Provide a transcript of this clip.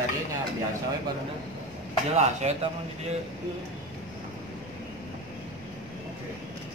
Nya biasa we barudak. Jelas ya eta mah di dieu.